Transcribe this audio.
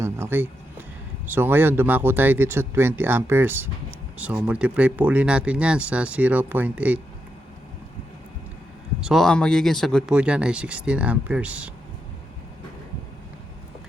Okay. So ngayon, dumako tayo dito sa 20 amperes. So multiply po uli natin yan sa 0.8. So ang magiging sagot po dyan ay 16 amperes.